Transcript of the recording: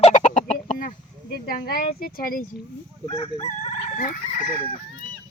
না, যে ডাঙ্গায় আছে ছাড়িয়েছি। কোথায় দেখেছি? হ্যাঁ? কোথায় দেখেছি?